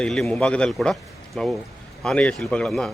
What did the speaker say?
ಇಲ್ಲಿ ಮುಂಭಾಗದಲ್ಲಿ ಕೂಡ ನಾವು ಆನೆಯ ಶಿಲ್ಪಗಳನ್ನು.